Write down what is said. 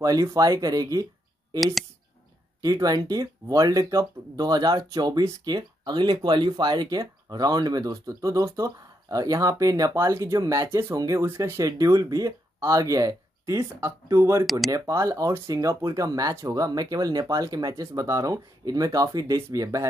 Qualify करेगी इस T20 world cup 2024 के अगले क्वालिफायर के राउंड में दोस्तों। तो दोस्तों यहाँ पे नेपाल के जो मैचेस होंगे उसका शेड्यूल भी आ गया है। 30 अक्टूबर को नेपाल और सिंगापुर का मैच होगा। मैं केवल नेपाल के मैचेस बता रहा हूँ, इनमें काफ़ी देश भी है।